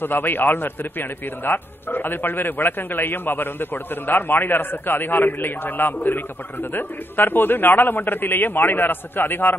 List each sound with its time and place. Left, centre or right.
0.0 s a man's voice: left